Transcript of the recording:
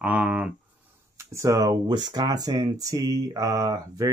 It's a Wisconsin tea, very